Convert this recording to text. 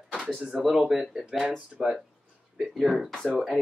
This is a little bit advanced, but